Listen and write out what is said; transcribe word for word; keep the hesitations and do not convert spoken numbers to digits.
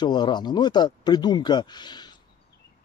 Рано. Но это придумка.